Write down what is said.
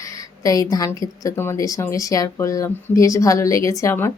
তাই ধান ক্ষেতটা তোমাদের সঙ্গে শেয়ার করলাম, বেশ ভালো লেগেছে আমার।